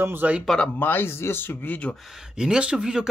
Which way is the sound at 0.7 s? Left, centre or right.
Left.